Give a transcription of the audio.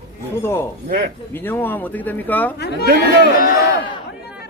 수도 민영화하면 어떻게 됩니까? 안 됩니다.